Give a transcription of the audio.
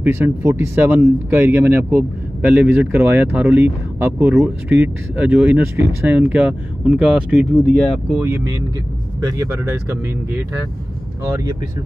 Precinct 47 का area मैंने आपको पहले विज़िट करवाया थारोली। आपको स्ट्रीट जो इनर स्ट्रीट्स हैं उनका स्ट्रीट व्यू दिया है आपको। ये मेन बहरिया पैराडाइज का मेन गेट है और ये प्रीसिंक्ट।